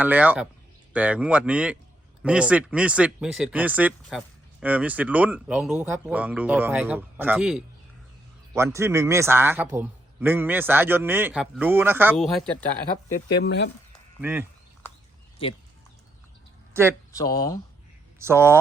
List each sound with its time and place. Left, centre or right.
0.0 s a man's voice: centre
13.1 s speech: left
14.2 s speech: centre
17.1 s speech: centre
18.2 s a man's voice: centre